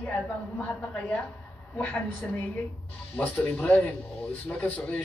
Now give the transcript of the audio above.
Aad baan ugu mahadnaqayaa waxaanu sameeyey. Master Ibrahim oo isna ka socday.